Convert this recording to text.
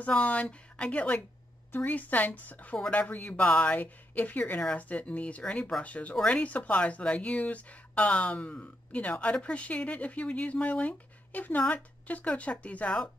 Amazon. I get like 3 cents for whatever you buy if you're interested in these or any brushes or any supplies that I use. You know, I'd appreciate it if you would use my link. If not, just go check these out.